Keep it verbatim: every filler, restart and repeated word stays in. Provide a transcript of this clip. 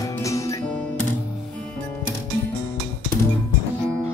(no speech)